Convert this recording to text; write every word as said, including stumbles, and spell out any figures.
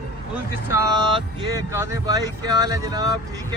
Full के साथ। ये काजिम भाई, क्या हाल है जनाब? ठीक है।